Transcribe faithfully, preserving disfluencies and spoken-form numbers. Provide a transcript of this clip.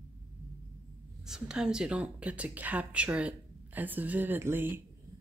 Sometimes you don't get to capture it as vividly.